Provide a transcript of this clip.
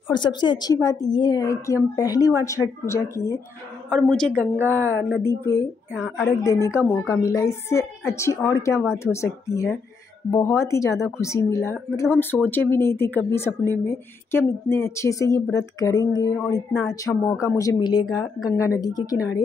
और सबसे अच्छी बात ये है कि हम पहली बार छठ पूजा किए और मुझे गंगा नदी पे अर्घ देने का मौका मिला। इससे अच्छी और क्या बात हो सकती है। बहुत ही ज़्यादा खुशी मिला, मतलब हम सोचे भी नहीं थे कभी सपने में कि हम इतने अच्छे से ये व्रत करेंगे और इतना अच्छा मौका मुझे मिलेगा गंगा नदी के किनारे।